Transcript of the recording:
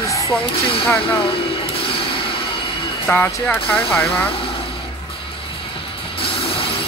双镜看到打架开牌吗？